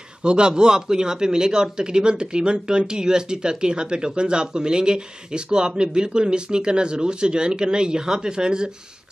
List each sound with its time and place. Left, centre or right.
0.2 s a man's voice: right